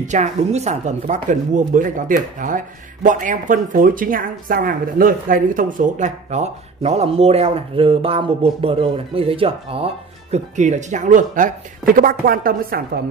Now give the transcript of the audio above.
Tra đúng cái sản phẩm các bác cần mua mới thanh toán tiền. Đấy, bọn em phân phối chính hãng, giao hàng về tận nơi. Đây những cái thông số đây, đó, nó là model này R311 Pro này, mọi người thấy chưa? Đó, cực kỳ là chính hãng luôn. Đấy, thì các bác quan tâm cái sản phẩm.